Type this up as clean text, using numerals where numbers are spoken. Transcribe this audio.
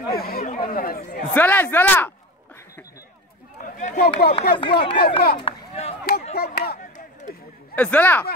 Zala, Zala. Pogba, Pogba, Pogba. Pogba. Zala.